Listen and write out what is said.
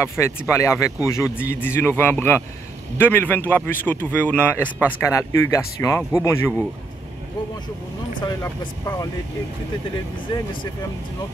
Fait petit parler avec vous aujourd'hui 18 novembre 2023, puisque vous trouvez dans espace canal irrigation. Gros bonjour pour vous. Gros bonjour pour nous, ça la presse parler, écrite et télévisée, mais c'est fait dit.